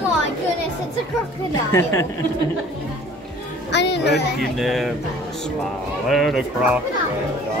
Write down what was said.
My goodness, it's a crocodile. I didn't know that. But you never smile at a crocodile.